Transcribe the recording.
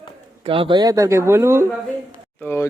કા ભૈયા, તાર કઈ બોલવું? તો.